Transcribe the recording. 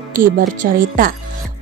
Ki bercerita.